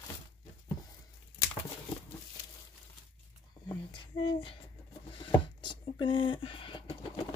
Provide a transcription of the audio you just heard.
Okay, let's open it.